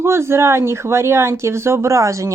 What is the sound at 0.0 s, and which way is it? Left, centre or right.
A man's voice, right.